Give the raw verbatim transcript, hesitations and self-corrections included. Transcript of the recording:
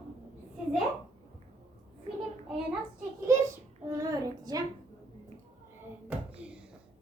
Size film e, nasıl çekilir onu öğreteceğim.